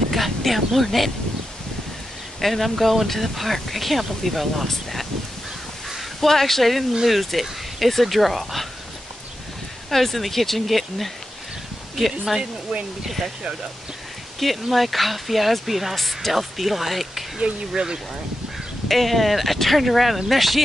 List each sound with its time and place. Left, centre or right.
0.1 s speech: centre
2.4 s speech: centre
5.9 s speech: centre
6.9 s speech: centre
7.2 s speech: centre
9.8 s speech: centre
13.0 s speech: centre
14.4 s speech: centre
17.4 s speech: right
18.9 s speech: centre